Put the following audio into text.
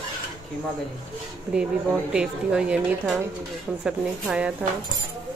Gravy बहुत tasty और yummy था, हम सब ने खाया था।